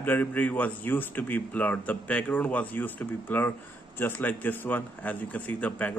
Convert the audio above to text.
Library was used to be blurred. The background was used to be blurred, just like this one. As you can see, the background.